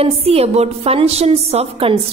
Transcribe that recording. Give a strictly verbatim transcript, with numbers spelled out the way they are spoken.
See about functions of construction.